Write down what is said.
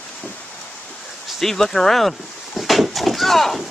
Steve looking around.